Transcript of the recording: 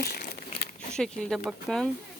Şu şekilde bakın.